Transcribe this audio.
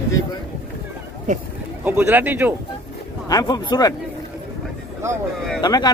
હું ગુજરાતી છું. I am from Surat. તમે?